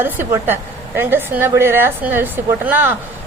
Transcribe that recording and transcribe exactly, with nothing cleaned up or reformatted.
அரிசி போட்டேன். ரெண்டு சின்னபடி ரேஷன் அரிசி போட்டேன்னா.